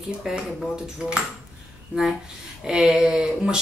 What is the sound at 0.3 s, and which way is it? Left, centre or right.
Speech, centre.